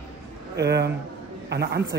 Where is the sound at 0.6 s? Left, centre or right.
Right.